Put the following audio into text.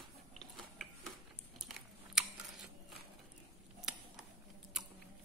(no speech)